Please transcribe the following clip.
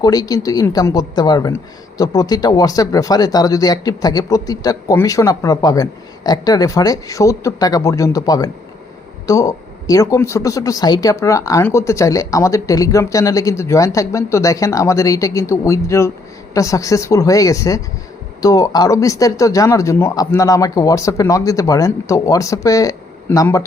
করেই কিন্তু ইনকাম করতে পারবেন। তো প্রতিটা হোয়াটসঅ্যাপ রেফারে তারা যদি অ্যাক্টিভ থাকে, প্রতিটা কমিশন আপনারা পাবেন। একটা রেফারে 70 টাকা পর্যন্ত পাবেন। তো এরকম ছোটো ছোটো সাইটে আপনারা আর্ন করতে চাইলে আমাদের টেলিগ্রাম চ্যানেলে কিন্তু জয়েন থাকবেন। তো দেখেন, আমাদের এইটা কিন্তু উইথড্রলটা সাকসেসফুল হয়ে গেছে। তো আরও বিস্তারিত জানার জন্য আপনারা আমাকে হোয়াটসঅ্যাপে নক দিতে পারেন। তো হোয়াটসঅ্যাপে নাম্বার।